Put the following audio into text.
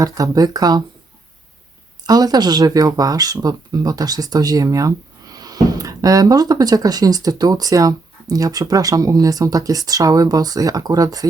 Karta byka, ale też żywioł wasz, bo też jest to ziemia. Może to być jakaś instytucja. Ja przepraszam, u mnie są takie strzały, bo ja akurat